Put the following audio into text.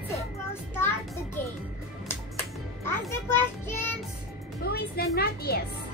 We'll start the game. Ask the questions. Who is the naughtiest?